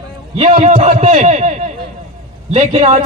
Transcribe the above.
ये हम चाहते हैं। लेकिन आज।